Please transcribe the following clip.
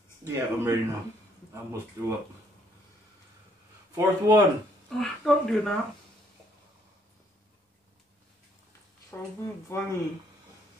Yeah, I'm ready now. I almost threw up. Fourth one. Oh, don't do that. So funny.